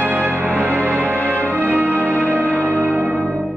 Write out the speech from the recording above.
(no speech)